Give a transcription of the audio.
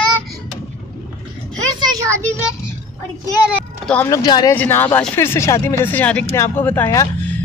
फिर से शादी में और ये तो हम लोग जा रहे हैं जनाब आज फिर से शादी में, जैसे शारिक ने आपको बताया।